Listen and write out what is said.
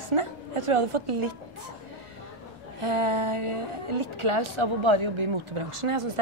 Jeg. Jeg tror jeg hadde fått litt klaus av å bare jobbe i motebransjen. Jeg syns det.